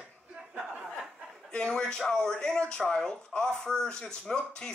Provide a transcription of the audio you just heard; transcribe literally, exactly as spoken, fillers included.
In which our inner child offers its milk teeth.